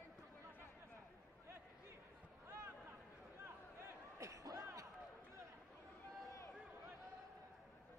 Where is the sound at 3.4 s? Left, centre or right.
Right.